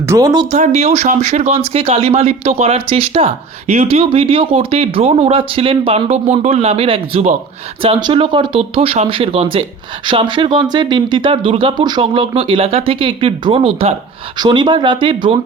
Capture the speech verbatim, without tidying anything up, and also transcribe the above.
Drone উদ্ধার নিয়েও শামশেরগঞ্জকে কালিমালিপ্ত করার চেষ্টা। ইউটিউব ভিডিও করতেই ড্রোন উড়াচ্ছিলেন পাণ্ডব মণ্ডল নামের এক যুবক। চাঞ্চল্যকর তথ্য শামশেরগঞ্জে। শামশেরগঞ্জের নিমতিতার দুর্গাপুর সংলগ্ন এলাকা থেকে একটি ড্রোন উদ্ধার। শনিবার রাতে ড্রোন।